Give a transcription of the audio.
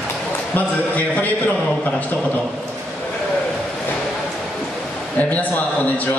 まず、堀江プロの方から一言。皆様こんにちは。